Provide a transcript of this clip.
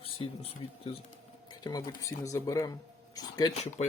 Всі звідти. Хоча, мабуть, всі не заберемо. Кетчупа.